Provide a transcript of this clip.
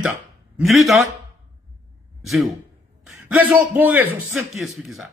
Militan, zewo. Rezon, gon rezon senp ki esplike sa.